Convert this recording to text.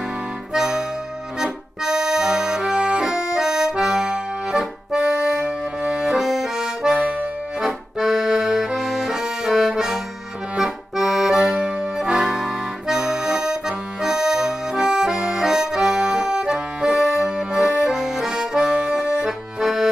(no speech)